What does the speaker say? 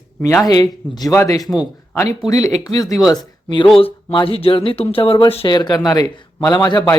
मी आहे जीवा देशमुख आणि पुढील 21 दिवस मी रोज माझी जर्नी तुमच्याबरोबर शेअर करणार आहे. मला माझ्या.